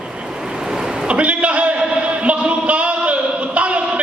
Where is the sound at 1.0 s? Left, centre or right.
Right.